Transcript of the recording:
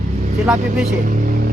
चिलापी fish आहे.